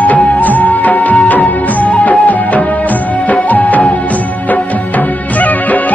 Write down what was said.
(no speech)